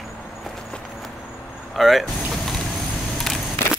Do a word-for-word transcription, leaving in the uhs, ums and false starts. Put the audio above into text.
All right.